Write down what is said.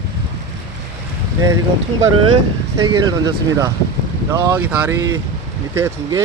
네, 지금 통발을 3개를 던졌습니다. 여기 다리 밑에 2개,